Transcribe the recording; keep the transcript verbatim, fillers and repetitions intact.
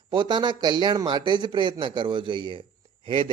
પોતાના કલ્યાણ માટે જ પ્રયત્ન કરવો જોઈએ. હે.